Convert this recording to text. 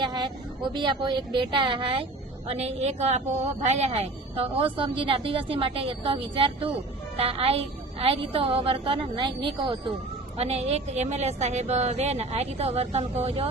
है, वो भी आपको एक बेटा है અને એક આપો ભાઈ है. તો ઓ સમજીને આદિવાસી માટે એટલો વિચારતું તો આ રીતે વર્તન નહીં કહું. અને એક એમએલએ સાહેબ વેન આ રીતે વર્તન કહો.